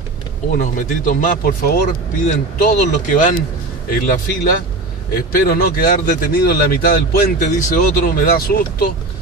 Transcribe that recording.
Unos metritos más, por favor, piden todos los que van en la fila. Espero no quedar detenido en la mitad del puente, dice otro, me da susto.